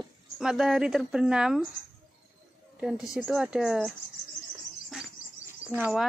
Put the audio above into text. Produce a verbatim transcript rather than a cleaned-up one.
Matahari terbenam dan di situ ada bengawan.